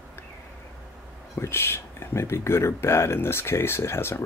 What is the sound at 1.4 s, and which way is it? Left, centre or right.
Speech, left.